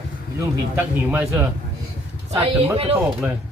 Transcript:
ลุงหินจักหิวไม่เชื่อสัตว์จนมึกกระโตกเลย